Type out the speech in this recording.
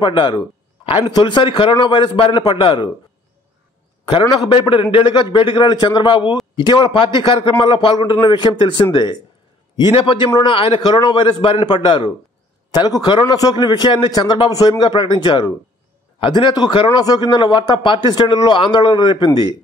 పడ్డారు. ఆయన తొలిసారి కరోనా వైరస్ బారిన పడ్డారు. కరోనాకు భయపడి 2 ఏళ్లుగా బయటకు రాని చంద్రబాబు ఇటీవల పార్టీ కార్యక్రమాల్లో పాల్గొంటున్న విషయం తెలిసిందే. ఈ నేపథ్యంలోనే ఆయన కరోనా వైరస్ బారిన పడ్డారు. తనకు కరోనా సోకిన విషయాన్ని చంద్రబాబు స్వయంగా ప్రకటించారు. అధినేతకు కరోనా సోకిందన్న వార్త పార్టీ శ్రేణుల్లో ఆందోళన రేపింది.